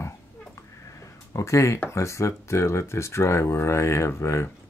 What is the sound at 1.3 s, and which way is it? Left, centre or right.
Speech, left.